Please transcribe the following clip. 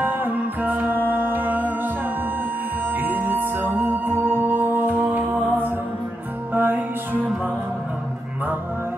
岗，也走过白雪茫茫。